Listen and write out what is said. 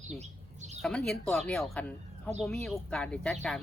นี่คันมันเห็นตอกแล้วคันเฮาบ่มีโอกาสได้จัดการ